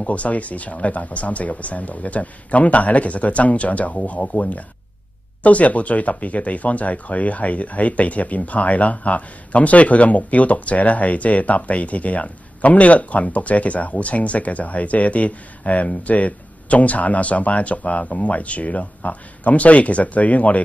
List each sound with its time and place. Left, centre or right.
0.0 s speech: left